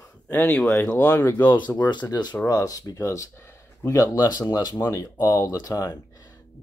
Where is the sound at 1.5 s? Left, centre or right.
Left.